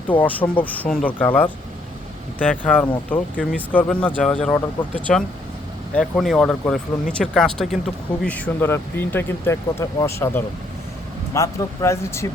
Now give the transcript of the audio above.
তো অসম্ভব সুন্দর কালার, দেখার মতো, কেউ মিস করবেন না। যারা যারা অর্ডার করতে চান এখনই অর্ডার করে ফেলুন। নিচের কাজটা কিন্তু খুবই সুন্দর আর প্রিন্টটা কিন্তু এক কথায় অসাধারণ। মাত্র প্রাইস দিচ্ছি।